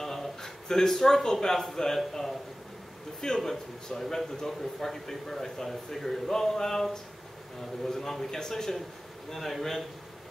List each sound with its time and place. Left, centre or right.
0.0 s a man's voice: centre
3.2 s speech: left
4.5 s a man's voice: centre